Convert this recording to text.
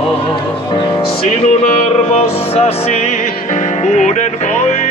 Sinun armossasi uuden.